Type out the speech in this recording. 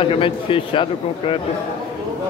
Praticamente fechado o concreto.